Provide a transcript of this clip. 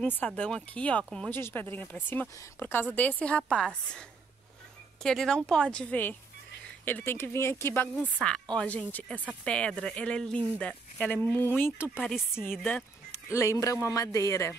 Bagunçadão aqui, ó, com um monte de pedrinha pra cima, por causa desse rapaz, que ele não pode ver. Ele tem que vir aqui bagunçar. Ó, gente, essa pedra, ela é linda. Ela é muito parecida, lembra uma madeira.